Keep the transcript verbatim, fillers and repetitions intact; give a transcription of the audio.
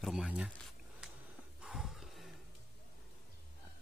Rumahnya.